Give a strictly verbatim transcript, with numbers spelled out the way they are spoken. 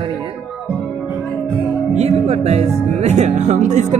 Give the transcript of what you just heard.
रही है। ये भी पढ़ता है स्कूल में। हम तो इसको।